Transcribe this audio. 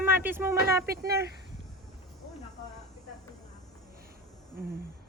Kamatis mo malapit na.